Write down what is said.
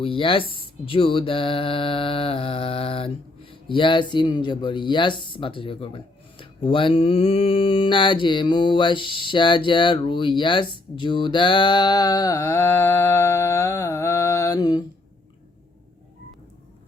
ইয়াসজুদান। ইয়াসিন জবর ইয়াস, বাতাস বের করবেন। ওয়ান-নাজমু ওয়াশ-শাজারু ইয়াসজুদান।